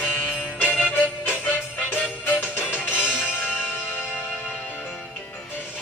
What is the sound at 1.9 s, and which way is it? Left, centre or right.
Music, left.